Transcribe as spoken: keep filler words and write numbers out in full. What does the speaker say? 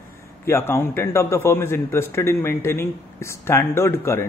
कि accountant of the firm is interested in maintaining standard current.